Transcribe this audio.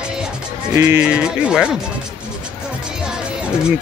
Y bueno,